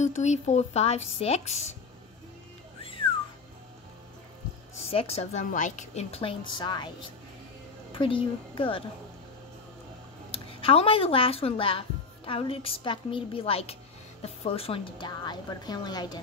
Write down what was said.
3, 4, 5, 6. 6 of them, like, in plain sight. Pretty good. How am I the last one left? I would expect me to be, like, the first one to die, but apparently I didn't.